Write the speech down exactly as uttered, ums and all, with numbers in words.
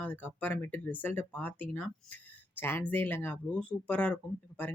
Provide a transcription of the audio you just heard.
அதுக்கப்புறமேட்டு ரிசல்ட்ட பார்த்தீங்கன்னா, சான்ஸே இல்லங்க. அவ்வளோ சூப்பரா இருக்கும். இப்போ பாருங்க.